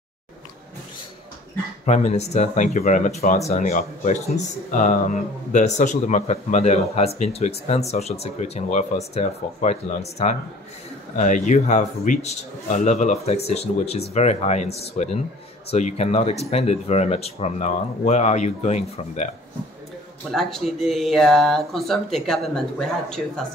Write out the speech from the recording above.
Prime Minister, thank you very much for answering our questions. The Social Democrat model has been to expand social security and welfare state for quite a long time. You have reached a level of taxation which is very high in Sweden, so you cannot expand it very much from now on. Where are you going from there? Well, actually, the conservative government we had 2000.